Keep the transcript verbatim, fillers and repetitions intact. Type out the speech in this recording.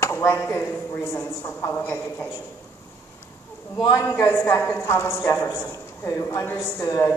Collective reasons for public education. One goes back to Thomas Jefferson, who understood